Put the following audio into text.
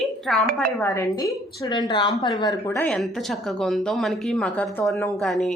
రామ్ పరివార్ అండి. చూడండి, రామ్ పరివార్ కూడా ఎంత చక్కగా ఉందో. మనకి మకర తోరణం కానీ